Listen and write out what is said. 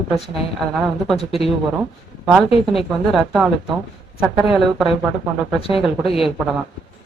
பிரச்சனை, அதனால் வந்து கொஞ்சம் பிரிவு வரும். வாழ்க்கை துணைக்கு வந்து ரத்த அழுத்தம், சர்க்கரை அளவு குறைபாடு போன்ற பிரச்சனைகள் கூட ஏற்படலாம்.